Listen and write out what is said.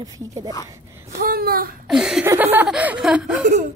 If you get it. Mama.